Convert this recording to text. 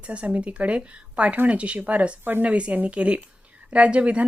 समितीकडे पाठवण्याची शिफारस फडणवीस यांनी केली. राज्य विधान.